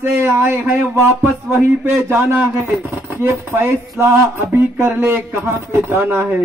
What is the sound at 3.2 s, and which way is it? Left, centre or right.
Speech, right.